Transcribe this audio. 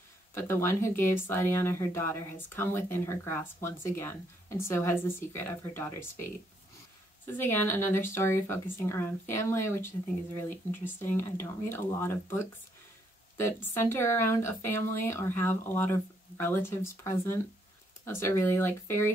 But the one who gave Sladana her daughter has come within her grasp once again, and so has the secret of her daughter's fate. This is again another story focusing around family, which I think is really interesting. I don't read a lot of books that center around a family or have a lot of relatives present. I also really like fairy